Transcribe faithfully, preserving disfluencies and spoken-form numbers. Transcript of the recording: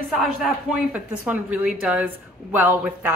Massage that point, but this one really does well with that.